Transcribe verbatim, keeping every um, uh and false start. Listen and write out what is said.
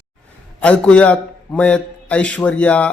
ऐकूयात मयत ऐश्वर्या.